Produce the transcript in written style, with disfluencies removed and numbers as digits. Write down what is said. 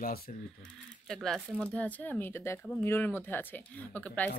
গ্লাসের ভিতর। এটা গ্লাসের মধ্যে আছে, আমি এটা দেখাবো, মিররের মধ্যে আছে। ওকে, প্রাইস।